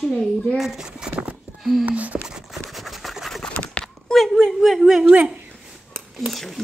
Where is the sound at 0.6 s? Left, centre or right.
Centre.